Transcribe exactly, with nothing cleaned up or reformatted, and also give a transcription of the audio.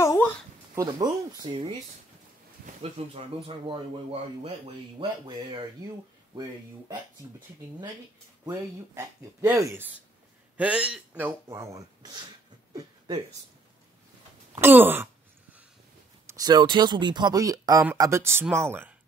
For the Boom series, what's Boom Sonic? Boom Sonic, where are you? Where are you at? Where you at? Where are you? Where are you at? You chicken nugget. Where are you at? There he is. Hey, no, wrong one. There he is. Ugh. So Tails will be probably um a bit smaller.